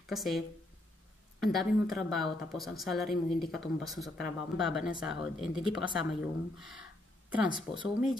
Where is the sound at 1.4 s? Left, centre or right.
Centre.